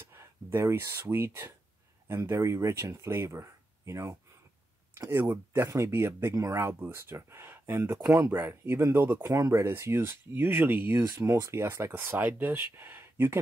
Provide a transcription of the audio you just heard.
Very sweet and very rich in flavor, you know. It would definitely be a big morale booster. And the cornbread, even though the cornbread is usually used mostly as like a side dish, you can